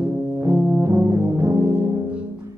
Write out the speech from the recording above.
(no speech)